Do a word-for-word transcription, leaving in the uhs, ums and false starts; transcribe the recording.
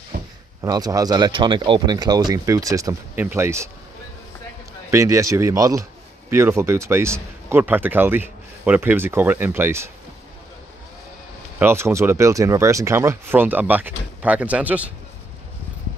And also has an electronic open and closing boot system in place. Being the S U V model, beautiful boot space, good practicality with a privacy cover in place. It also comes with a built-in reversing camera, front and back parking sensors.